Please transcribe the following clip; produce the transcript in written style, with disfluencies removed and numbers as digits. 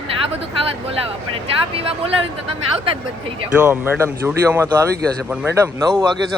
આ બધું ખાવા જ બોલાવવા પડે, ચા પીવા બોલાવીને તો તમે આવતા જ બંધ થઈ જાઓ. જો મેડમ ઝુડિયોમાં તો આવી ગયા છે, પણ મેડમ 9 વાગે છે.